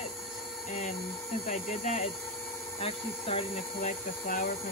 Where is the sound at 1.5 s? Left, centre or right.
Left.